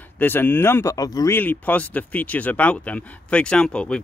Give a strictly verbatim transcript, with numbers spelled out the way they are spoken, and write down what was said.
There's a number of really positive features about them. For example, we've